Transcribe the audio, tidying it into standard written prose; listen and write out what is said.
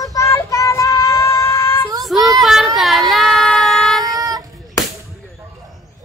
Super colour.